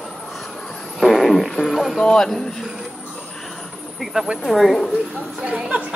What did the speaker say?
Oh God. I think that went through.